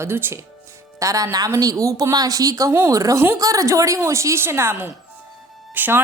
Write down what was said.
છે. તારા નામની ઉપમા શી કહું, રહું કર જોડી હું શીશ નામું. ક્ષણ.